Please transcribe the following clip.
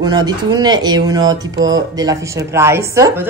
Uno di Thun e uno tipo della Fisher Price.